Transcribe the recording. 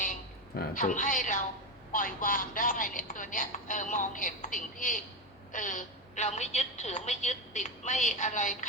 สาธุ ทำให้เราปล่อยวางได้เนี่ยตัวเนี้ยมองเห็นสิ่งที่ เราไม่ยึดถือไม่ยึดติดไม่อะไร